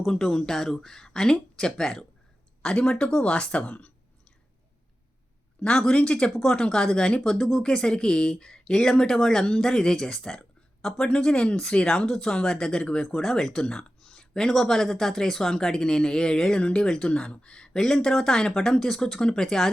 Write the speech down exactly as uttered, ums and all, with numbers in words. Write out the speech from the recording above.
కుంటూ ఉంటారు అని చెప్పారు. అది మట్టుకు వాస్తవం. నా గురించి చెప్పుకోవటం కాదు కానీ పొద్దుగూకేసరికి ఇళ్ళమ్మిట వాళ్ళందరూ ఇదే చేస్తారు. అప్పటి నుంచి నేను శ్రీ రామదూత స్వామి వారి దగ్గరికి కూడా వెళ్తున్నా. వేణుగోపాల దత్తాత్రేయ స్వామి కాడికి నేను ఏడేళ్ల నుండి వెళ్తున్నాను. వెళ్ళిన తర్వాత ఆయన పటం తీసుకొచ్చుకుని ప్రతి ఆది.